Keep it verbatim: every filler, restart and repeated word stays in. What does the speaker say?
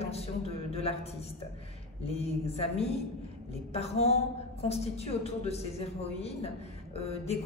De, de l'artiste. Les amis, les parents constituent autour de ces héroïnes euh, des